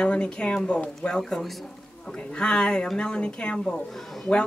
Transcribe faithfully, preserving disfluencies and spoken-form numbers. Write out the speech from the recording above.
Melanie Campbell, welcome. Okay, hi, I'm Melanie Campbell. Welcome.